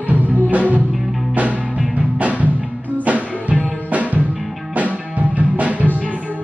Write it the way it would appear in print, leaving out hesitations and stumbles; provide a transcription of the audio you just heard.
(no speech)